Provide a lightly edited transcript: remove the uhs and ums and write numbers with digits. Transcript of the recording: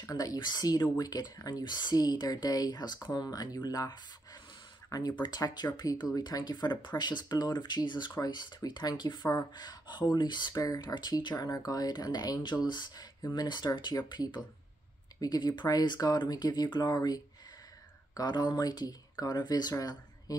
And that you see the wicked and you see their day has come and you laugh and you protect your people. We thank you for the precious blood of Jesus Christ. We thank you for Holy Spirit, our teacher and our guide, and the angels who minister to your people. We give you praise, God, and we give you glory, God Almighty, God of Israel. In